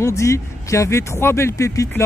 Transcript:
M'ont dit qu'il y avait trois belles pépites là.